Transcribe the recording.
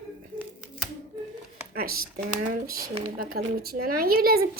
Açtım. Şimdi bakalım içinden hangi bilezik.